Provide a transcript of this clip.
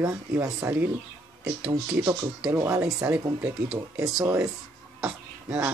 Y va a salir el tronquito que usted lo jala y sale completito. Eso es, me da.